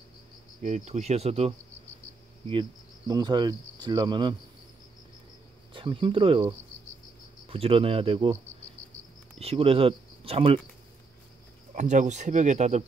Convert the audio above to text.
이게 도시에서도 이게 농사를 지려면은 참 힘들어요. 부지런해야 되고, 시골에서 잠을 안 자고 새벽에 다들.